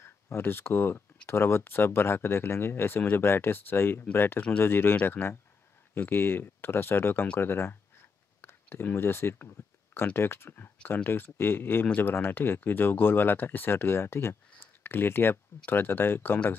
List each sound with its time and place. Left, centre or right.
0.0 s speech: left